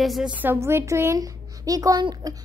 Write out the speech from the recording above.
This is subway train. We can.